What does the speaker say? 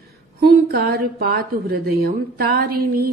हुंकार पातु हृदयं तारिणी।